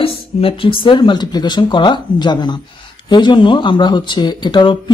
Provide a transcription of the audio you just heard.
ম্যাট্রিক্সের মাল্টিপ্লিকেশন করা যাবে না। এই জন্য আমরা হচ্ছে এটারও।